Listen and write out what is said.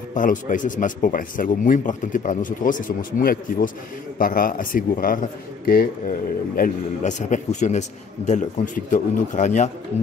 Para los países más pobres. Es algo muy importante para nosotros y somos muy activos para asegurar que las repercusiones del conflicto en Ucrania.